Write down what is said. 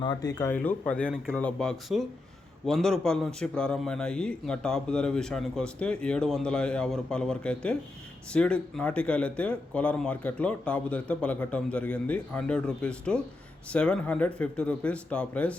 నాటికాయలు 15 కిలోల బాక్సు 100 రూపాయల నుంచి ప్రారంభమైనాయి. ఇంకా టాప్ ధర విషయానికి వస్తే 750 రూపాయల వరకు అయితే సీడ్ నాటికాయలు అయితే కోలార్ మార్కెట్లో టాప్ ధర అయితే పలకటం జరిగింది. ₹100 to ₹750 top price.